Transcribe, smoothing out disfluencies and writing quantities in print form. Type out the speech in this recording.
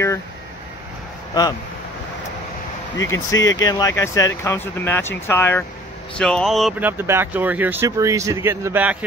Here. You can see again, like I said, it comes with a matching tire. So I'll open up the back door here. Super easy to get in the back.